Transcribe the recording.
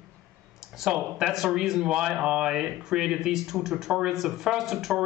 So that's the reason why I created these two tutorials. The first tutorial